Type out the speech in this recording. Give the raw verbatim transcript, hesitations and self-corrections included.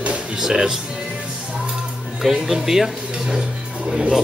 He says, golden beer.